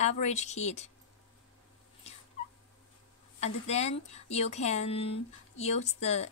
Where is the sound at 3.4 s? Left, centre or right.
Centre.